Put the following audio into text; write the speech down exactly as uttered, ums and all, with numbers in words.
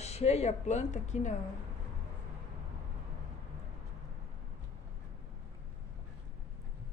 Cheia a planta aqui na...